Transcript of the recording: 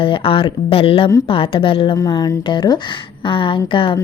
బెల్లం, పాత బెల్లం అంటారు. ఇంకా.